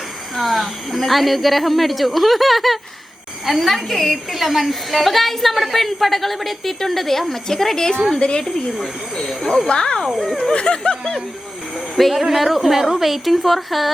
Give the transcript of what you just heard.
അനുഗ്രഹം മേടിച്ചു. എന്താണ് കേട്ടില്ല, മനസ്സിലായി. അപ്പൊ ഗൈസ്, നമ്മുടെ പെൺപടകൾ ഇവിടെ എത്തിയിട്ടുണ്ട്. ദേ അമ്മച്ചിയൊക്കെ റെഡിയായി സുന്ദരിയായിട്ടിരിക്കുന്നു. ഓ wow, Meru waiting for her.